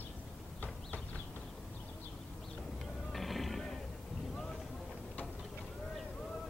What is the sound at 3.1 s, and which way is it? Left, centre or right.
Music, centre.